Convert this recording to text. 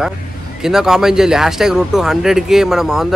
కింద కామెంట్ చేయాలి #road to 100K మనం ఆన్ the.